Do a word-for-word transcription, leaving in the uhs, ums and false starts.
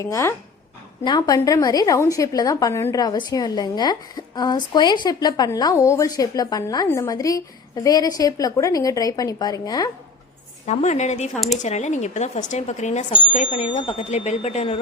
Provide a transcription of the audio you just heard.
நான் பண்ணுற மாதிரி ரவுண்ட் ஷேப்பில் தான் பண்ணணுன்ற அவசியம் இல்லைங்க. ஸ்கொயர் ஷேப்பில் பண்ணலாம், ஓவல் ஷேப்பில் பண்ணலாம். இந்த மாதிரி வேறு ஷேப்பில் கூட நீங்கள் ட்ரை பண்ணி பாருங்கள். நம்ம அன்னநதி ஃபேமிலி சேனலை நீங்கள் இப்போ தான் ஃபஸ்ட் டைம் பார்க்குறீங்கன்னா சப்ஸ்கிரைப் பண்ணிடுங்க. பக்கத்துலேயே பெல் பட்டன் வரும்.